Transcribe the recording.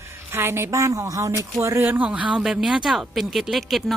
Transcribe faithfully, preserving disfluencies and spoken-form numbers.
ภายในบ้านของเฮา ในครัวเรือนของเฮาแบบเนี้ยเจ้า เป๋นเกร็ดเล็กเกร็ดน้